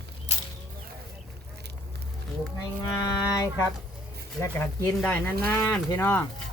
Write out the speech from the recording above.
ปลูกง่ายๆครับ และก็กินได้นานๆพี่น้อง